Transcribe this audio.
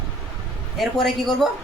এরপরে কি করব?